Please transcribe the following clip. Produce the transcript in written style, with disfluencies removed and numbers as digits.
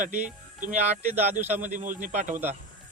तुम्ही 8 ते 10 दिवसामध्ये मोजणी पाठवता.